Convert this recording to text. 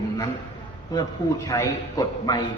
นั้น เมื่อผู้ใช้กดไม